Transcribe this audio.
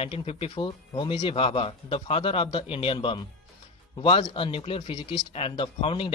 1954, Homi J. Bhabha, the father of the Indian bomb, was a nuclear physicist and the founding